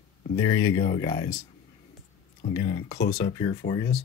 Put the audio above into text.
There you go, guys. I'm gonna close up here for you.